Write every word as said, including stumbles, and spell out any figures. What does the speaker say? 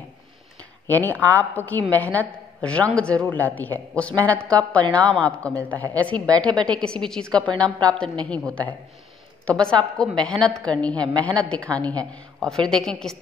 यानी आपकी मेहनत रंग ज़रूर लाती है, उस मेहनत का परिणाम आपको मिलता है। ऐसे ही बैठे बैठे किसी भी चीज़ का परिणाम प्राप्त नहीं होता है। तो बस आपको मेहनत करनी है, मेहनत दिखानी है और फिर देखें किस।